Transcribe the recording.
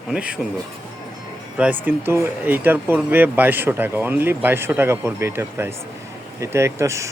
অনেক সুন্দর। প্রাইস কিন্তু এইটার পড়বে 2200 টাকা, অনলি 2200 টাকা পড়বে এটার প্রাইস। এটা একটা।